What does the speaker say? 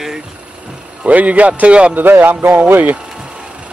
Well, you got two of them today. I'm going with you.